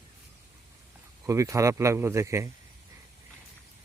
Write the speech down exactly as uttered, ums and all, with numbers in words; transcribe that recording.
খুবই খারাপ লাগলো দেখে।